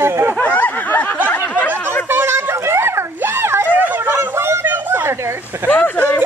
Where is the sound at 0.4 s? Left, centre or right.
Left.